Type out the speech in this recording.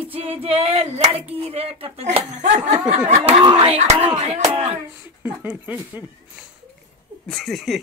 जे लड़की रे कत जाने। ओए, ओए, ओए।